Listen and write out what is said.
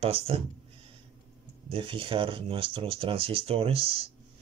Pasta de fijar nuestros transistores.